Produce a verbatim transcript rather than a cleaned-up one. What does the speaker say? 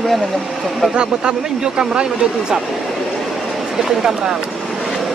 មែនខ្ញុំ បើថាបើថាមិនខ្ញុំយកកាមេរ៉ាខ្ញុំយកទូរស័ព្ទគេទិញកាមេរ៉ា។